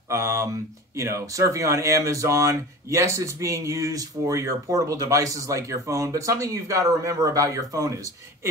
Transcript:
You know, surfing on Amazon. Yes, it's being used for your portable devices like your phone, but something you've got to remember about your phone is